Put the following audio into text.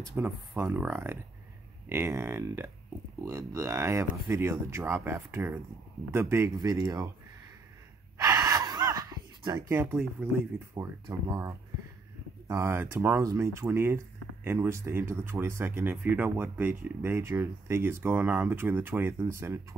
It's been a fun ride, and I have a video to drop after the big video. I can't believe we're leaving for it tomorrow. Tomorrow's May 20th, and we're staying to the 22nd. If you know what major, major thing is going on between the 20th and the